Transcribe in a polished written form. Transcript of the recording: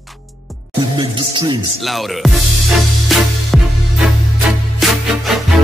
We make the strings louder.